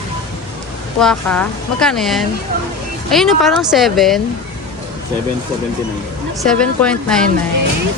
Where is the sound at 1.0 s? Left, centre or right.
Centre.